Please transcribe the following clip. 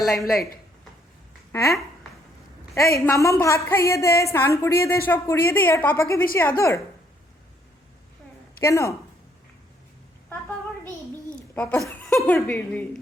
Limelight. হ্যাঁ, এই মাম্মাম ভাত খাইয়ে দেয়, স্নান করিয়ে দেয়, সব করিয়ে দেয়, আর পাপাকে বেশি আদর কেন? পাপা আমার বেবি। পাপা আমার বেবি।